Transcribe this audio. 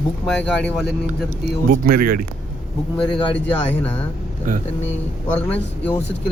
Book माय गाडीवाल्यांनी जर ती book मेरी गाडी. बुक मेरी गाडी जी आहे ना, तर त्यांनी ऑर्गनाईज व्यवस्थित केली.